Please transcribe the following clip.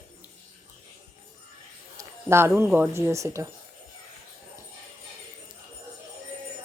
দারুণ গর্জিয়াস এটা।